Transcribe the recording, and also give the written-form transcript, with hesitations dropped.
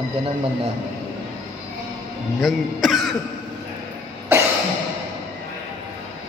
Cho nên mình ngưng.